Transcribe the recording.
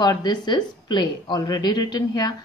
For this is play, already written here.